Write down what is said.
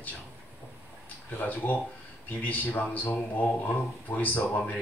그래가지고 BBC 방송, 뭐 Voice of America.